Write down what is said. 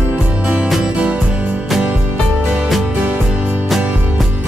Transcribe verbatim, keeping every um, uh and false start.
(no speech)